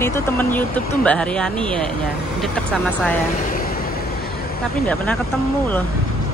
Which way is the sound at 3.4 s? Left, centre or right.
Left.